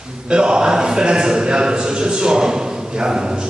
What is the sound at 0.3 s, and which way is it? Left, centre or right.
A man's voice, right.